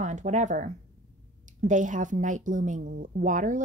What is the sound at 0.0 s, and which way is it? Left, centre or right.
A woman's voice, right.